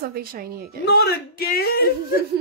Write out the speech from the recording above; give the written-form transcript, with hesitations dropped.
Something shiny again. Not again!